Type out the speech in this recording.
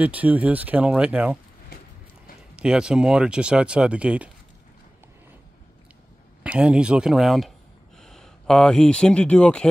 To his kennel right now. He had some water just outside the gate, and he's looking around. He seemed to do okay.